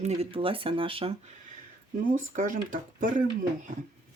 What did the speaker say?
Не відбулася наша, ну, скажімо так, перемога.